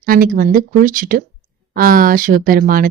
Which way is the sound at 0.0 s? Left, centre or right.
Right.